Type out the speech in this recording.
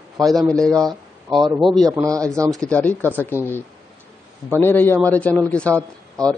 फ़ायदा मिलेगा और वो भी अपना एग्ज़ाम्स की तैयारी कर सकेंगे। बने रहिए हमारे चैनल के साथ और।